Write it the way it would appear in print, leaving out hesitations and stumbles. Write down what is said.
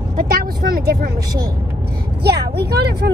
But that was from a different machine. Yeah, we got it from